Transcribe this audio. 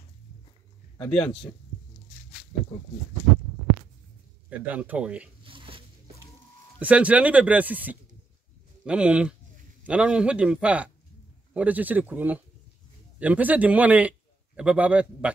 Adeɛ ankye na Kwaku ɛda ntɔeɛ. Nsɛnkyerɛnne bebree asisi, na mmom nananom ho di mpa a wɔde kyekyere kuro no. Yɛmpɛ sɛ dimmɔne ɛbɛba bɛba.